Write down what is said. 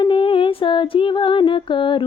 સજીવન કરું.